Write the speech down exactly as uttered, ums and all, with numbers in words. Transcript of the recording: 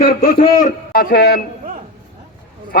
দোসর। আছেন।